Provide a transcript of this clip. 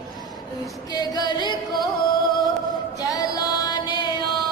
उसके घर को जलाने।